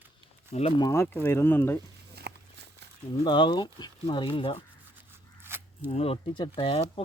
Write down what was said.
നല്ല മണമൊക്കെ വരുന്നുണ്ട്. എന്താകും എന്നറിയില്ല. നമ്മൾ ഒട്ടിച്ച ടാപ്പ്.